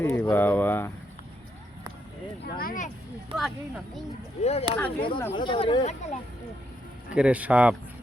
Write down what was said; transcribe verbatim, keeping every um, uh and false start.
বাবা, কেরে সাপ।